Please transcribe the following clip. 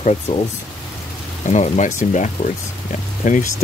Pretzels. I know it might seem backwards. Yeah, Penny.